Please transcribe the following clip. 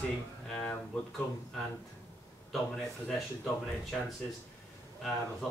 Team would come and dominate possession, dominate chances. I thought.